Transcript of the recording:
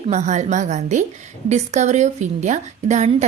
Mahatma Gandhi. Discovery of India ഇത്.